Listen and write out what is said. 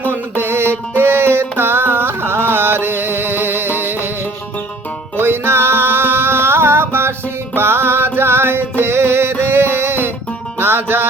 দেখতে তাহারে। ওই না বাঁশি বাজায় যে রে, না যায়।